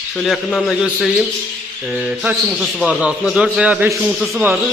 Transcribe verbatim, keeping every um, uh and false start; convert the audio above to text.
Şöyle yakından da göstereyim. Ee, kaç yumurtası vardı altında? dört veya beş yumurtası vardı.